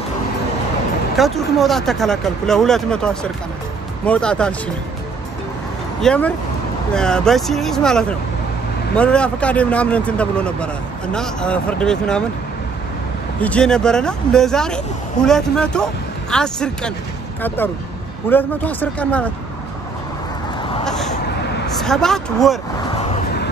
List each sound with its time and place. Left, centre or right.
1.1 s a man's voice: centre
5.9 s a man's voice: centre
13.4 s a man's voice: centre
18.3 s a man's voice: centre
20.8 s a sound: centre
21.1 s a sound: left
21.8 s a man's voice: centre
22.9 s vehicle: centre